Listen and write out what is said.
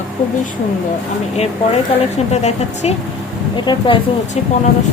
খুবই সুন্দর। আমি এর পরের কালেকশনটা দেখাচ্ছি। এটার প্রাইস হচ্ছে 1500।